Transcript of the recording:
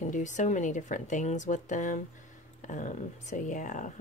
Can do so many different things with them. So yeah,